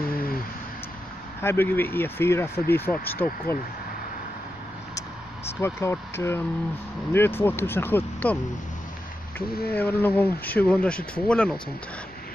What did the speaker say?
Här bygger vi E4 Förbifart Stockholm. Det ska vara klart, nu är det 2017. Jag tror det är väl någon gång 2022 eller något sånt.